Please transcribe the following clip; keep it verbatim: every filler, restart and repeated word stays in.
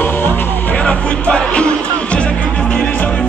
Rien à foutre, pas les couilles. J'ai chacune des styles et j'en ai.